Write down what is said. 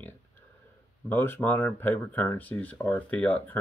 Most modern paper currencies are fiat currencies.